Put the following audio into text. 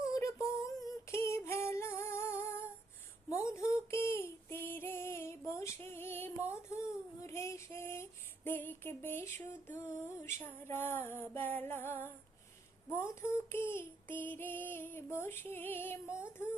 পঙ্খী ভেলা। মধুকে তীরে বসে মধুর হেসে দেখবে শুধু সারা বেলা। মধুকে তীরে বসে মধু।